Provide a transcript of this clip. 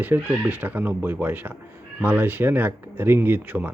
24 টাকা 90 পয়সা। Malaysian 1 ringgit সমান।